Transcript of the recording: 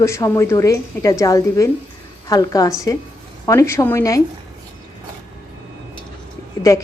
সময় ধরে এটা জাল দিবেন, হালকা আছে, অনেক সময় নেয়। দেখেন।